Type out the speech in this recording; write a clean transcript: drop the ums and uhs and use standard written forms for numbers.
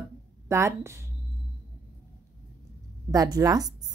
Third last.